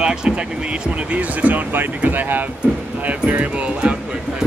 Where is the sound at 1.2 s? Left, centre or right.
Right.